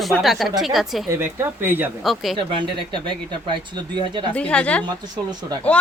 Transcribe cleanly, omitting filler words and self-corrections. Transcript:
টাকা, ঠিক আছে। এই ব্যাগটা পেয়ে যাবেন। ওকে। এটা ব্র্যান্ডের একটা ব্যাগ, এটা প্রাইস ছিল 2000, আজকে 2000 মাত্র 1600 টাকা।